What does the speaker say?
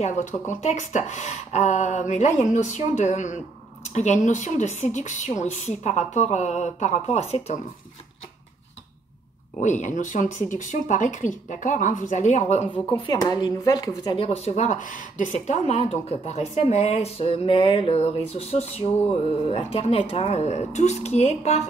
À votre contexte. Mais là, il y a une notion de séduction ici par rapport à cet homme. Oui, il y a une notion de séduction par écrit, d'accord, hein, on vous confirme, hein, les nouvelles que vous allez recevoir de cet homme, hein, donc par SMS, mail, réseaux sociaux, Internet, hein, tout ce qui est par